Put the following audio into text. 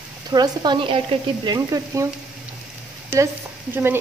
थोड़ा सा पानी ऐड करके ब्लेंड करती हूँ। प्लस जो मैंने